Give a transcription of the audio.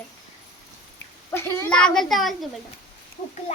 लागल तेव्हाच डबल.